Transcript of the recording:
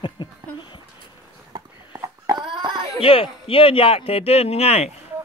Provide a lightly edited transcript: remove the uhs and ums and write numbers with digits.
ยืนยากแต่เดินง่าย